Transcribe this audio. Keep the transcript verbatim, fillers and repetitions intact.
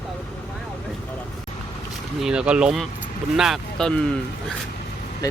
นี่เราก็ล้มบุญนาคต้น